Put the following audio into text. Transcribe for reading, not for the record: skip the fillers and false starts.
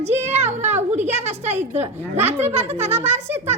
ಅಜ್ಜಿ ಅವ್ರ ಹುಡುಗಿಯರಷ್ಟ ಇದ್ರು. ರಾತ್ರಿ ಬಂದು ಕದ ಬಾರಿಸಿ.